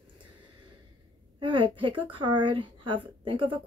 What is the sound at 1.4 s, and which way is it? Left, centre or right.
Speech, centre.